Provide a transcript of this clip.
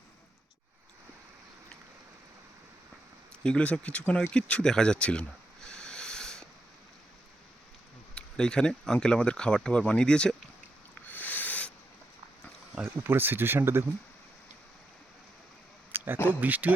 এগুলো সব কিছুক্ষণ আগে কিচ্ছু দেখা যাচ্ছিল না। আর এইখানে আঙ্কেল আমাদের খাবার টাবার বানিয়ে দিয়েছে। আর উপরের সিচুয়েশানটা দেখুন, এত বৃষ্টি।